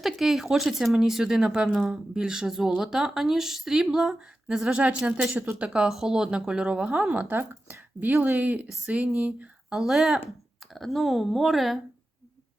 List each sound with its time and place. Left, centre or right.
0.0 s speech: centre
4.8 s speech: right
9.8 s speech: centre